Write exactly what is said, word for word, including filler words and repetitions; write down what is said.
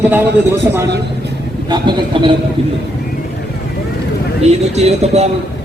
ഒമ്പതാമത് ദിവസമാണ് രാപ്പകൽ സമരം ഇന്ന്. ഈ നൂറ്റി ഇരുപത്തി ഒമ്പതാം.